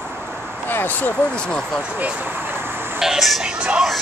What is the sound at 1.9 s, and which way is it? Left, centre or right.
Vehicle, right.